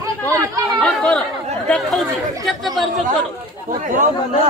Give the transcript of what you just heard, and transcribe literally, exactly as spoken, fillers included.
ହଁ, କର, ଦେଖାଉଛି କେତେ ପାରୁଛ କର।